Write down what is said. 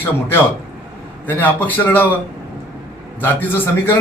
मोठे आहोत, त्यांनी अपक्ष लढावं. जातीचं समीकरण.